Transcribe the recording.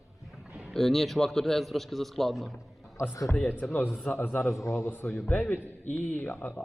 Ні, чувак, тут трошки заскладно. Остається, ну, зараз голосую 9 і.